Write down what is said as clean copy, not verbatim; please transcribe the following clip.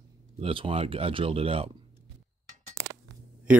That's why I drilled it out. Here.